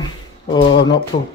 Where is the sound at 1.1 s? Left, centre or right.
Left.